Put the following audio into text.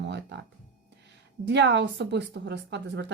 Етапі. Для особистого розкладу звертайтеся.